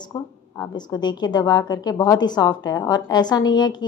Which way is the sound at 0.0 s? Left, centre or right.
Centre.